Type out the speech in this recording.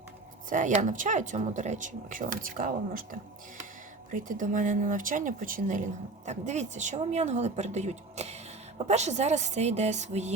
Це я навчаю цьому, до речі, якщо вам цікаво, можете прийти до мене на навчання по ченелінгу. Так, дивіться, що вам янголи передають. По-перше, зараз все йде своїм.